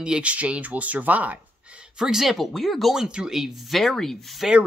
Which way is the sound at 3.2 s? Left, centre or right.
Centre.